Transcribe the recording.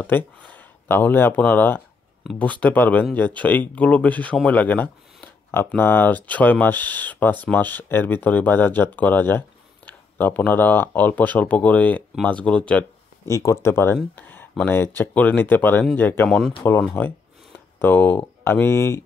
তাহলে আপনারা বুঝতে পারবেন যে এইগুলো বেশি সময় লাগে না, আপনার 6 মাস 5 মাস এর ভিতরে বাজারজাত করা যায়। তো আপনারা অল্প স্বল্প করে মাছগুলো চেক করতে পারেন, মানে চেক করে নিতে পারেন যে কেমন ফলন হয়। তো আমি